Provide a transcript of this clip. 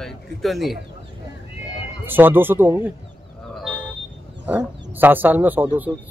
इतनी तो नहीं है। 100-200 तो होंगे। हाँ? 7 साल में 100-200।